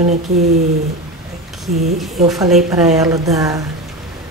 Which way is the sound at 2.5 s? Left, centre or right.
Centre.